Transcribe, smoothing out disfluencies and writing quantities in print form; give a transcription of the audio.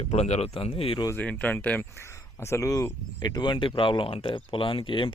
చెప్పడం జరుగుతుంది. ఈరోజు ఏంటంటే అసలు ఎటువంటి ప్రాబ్లం అంటే పొలానికి ఏం